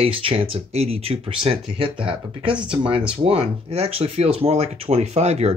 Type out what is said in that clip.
Base chance of 82% to hit that, but because it's a -1, it actually feels more like a 25-yard.